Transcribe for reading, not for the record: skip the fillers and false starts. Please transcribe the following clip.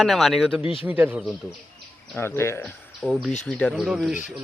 না, মানে তো 20 মিটার পর্যন্ত। ও 20 মিটার পর্যন্ত।